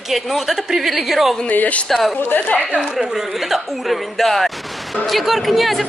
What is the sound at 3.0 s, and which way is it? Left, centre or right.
A woman's voice, centre.